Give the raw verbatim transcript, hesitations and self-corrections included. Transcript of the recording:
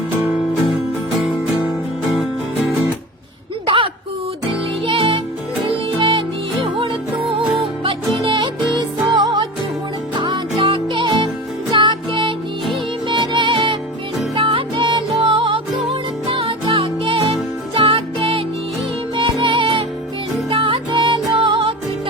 ڈاکو دلیے دلیے نی ہن توں بچنے دی سوچ، ہن تاں جا کے جا کے نی میرے پنڈاں دے لوک، ہن تاں جاگے جاگے نی میرے پنڈاں دے لوک۔